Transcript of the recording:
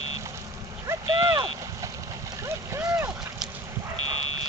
Good girl. Good girl.